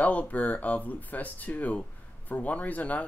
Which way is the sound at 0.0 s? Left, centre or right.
Left.